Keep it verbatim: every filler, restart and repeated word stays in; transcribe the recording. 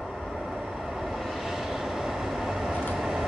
(no speech)